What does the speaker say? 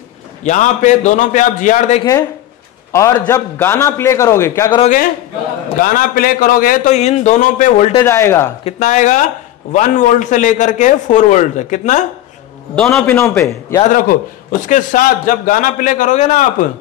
यहां पे दोनों पे आप जीआर देखें, और जब गाना प्ले करोगे, क्या करोगे? गाना प्ले करोगे तो इन दोनों पे वोल्टेज आएगा। कितना आएगा? 1 वोल्ट से लेकर के 4 वोल्ट तक। कितना? दोनों पिनों पे, याद रखो। उसके साथ जब गाना प्ले करोगे ना आप,